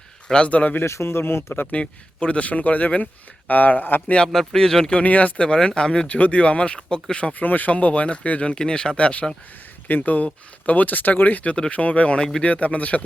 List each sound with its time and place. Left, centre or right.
0.3 s speech: centre
0.5 s speech: left
0.9 s speech: left
2.2 s speech: left
4.3 s speech: centre
4.9 s speech: left
6.1 s speech: left
7.3 s speech: left